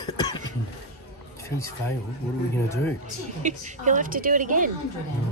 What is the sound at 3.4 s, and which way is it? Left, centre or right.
Speech, right.